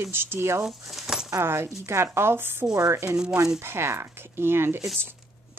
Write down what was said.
Deal. You got all four in one pack, and it's